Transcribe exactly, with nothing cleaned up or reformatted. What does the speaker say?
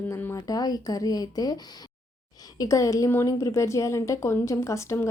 అనమాట ఈ కర్రీ అయితే. ఇక early morning prepare చేయాలంటే కొంచెం కష్టం.